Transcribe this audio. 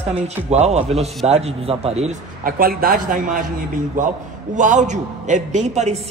Basicamente igual a velocidade dos aparelhos, a qualidade da imagem é bem igual, o áudio é bem parecido.